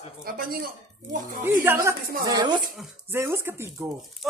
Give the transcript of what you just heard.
Apa nyingok? Wah, tidak lah. Zeus ketigo.